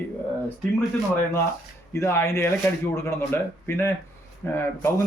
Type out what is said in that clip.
സ്റ്റിംറിച്ച് എന്ന് പറയുന്ന ഇത് അതിന്റെ ഇലക്കടിച്ച് കൊടുക്കണമെന്നുണ്ട്. പിന്നെ കവുങ്ങ്.